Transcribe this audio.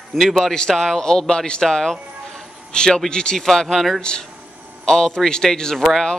New body style, old body style, Shelby GT500s, all three stages of ROW.